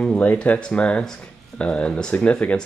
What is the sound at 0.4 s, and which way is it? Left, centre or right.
Speech, centre.